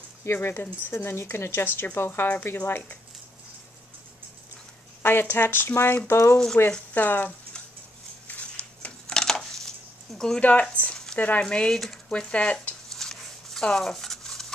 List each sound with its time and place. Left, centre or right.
0.2 s speech: left
5.0 s speech: left
6.0 s speech: left
6.3 s speech: centre
6.9 s speech: left
8.3 s a sound: left
9.0 s a sound: centre
10.1 s speech: centre
10.4 s speech: left
11.4 s speech: centre
11.7 s speech: centre
12.1 s speech: left
12.9 s a sound: centre